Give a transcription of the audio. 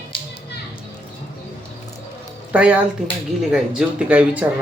ताई आलती ना, गेली काय? जेवती काय विचार.